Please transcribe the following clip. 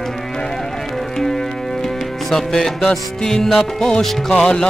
سفید استی نپوش کالا.